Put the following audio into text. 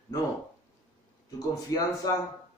No, tu confianza.